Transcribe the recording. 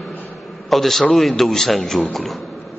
او د سړو دوسان جوړ کړو.